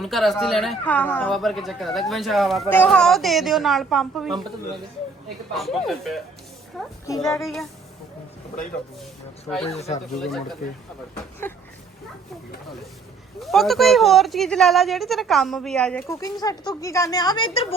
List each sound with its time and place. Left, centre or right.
0.0 s speech: centre
5.5 s speech: centre
9.6 s speech: left
10.2 s speech: centre
11.4 s speech: centre
13.4 s speech: centre